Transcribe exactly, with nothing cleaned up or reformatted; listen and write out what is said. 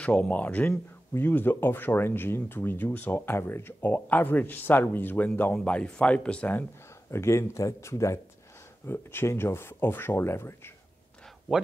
Margin, we used the offshore engine to reduce our average. Our average salaries went down by five percent, again, that, through that, uh, change of offshore leverage. What